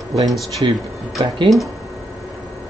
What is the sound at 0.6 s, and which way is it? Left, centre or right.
Speech, right.